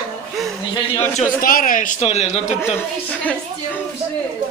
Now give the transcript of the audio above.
Я не, а что, старая, что ли? Ну тут. Счастье уже.